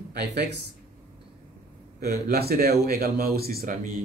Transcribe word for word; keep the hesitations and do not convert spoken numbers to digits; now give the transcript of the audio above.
I F E X. Euh, la CEDEAO également aussi sera mis.